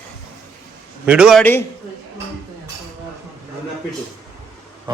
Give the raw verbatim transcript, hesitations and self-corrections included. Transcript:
മിടു ആടി.